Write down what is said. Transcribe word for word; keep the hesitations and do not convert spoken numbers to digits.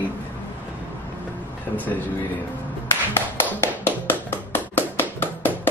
خمسة جويلية.